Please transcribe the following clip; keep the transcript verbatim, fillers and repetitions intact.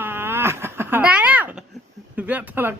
দাঁড়াও। ব্যথা।